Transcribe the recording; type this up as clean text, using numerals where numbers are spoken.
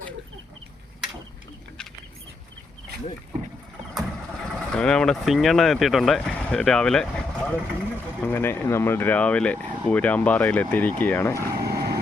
അങ്ങനെ നമ്മുടെ സിംഗണ്ണ എത്തിയിട്ടുണ്ട് രാവിലെ. അങ്ങനെ നമ്മൾ രാവിലെ ഊരാമ്പാറയിലെത്തിയിരിക്കുകയാണ്.